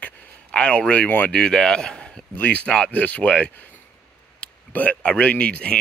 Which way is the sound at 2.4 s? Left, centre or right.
Left.